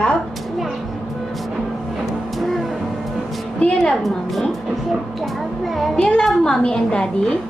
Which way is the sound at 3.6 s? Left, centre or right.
Left.